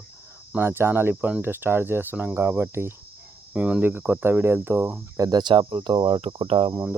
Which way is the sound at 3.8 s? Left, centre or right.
Right.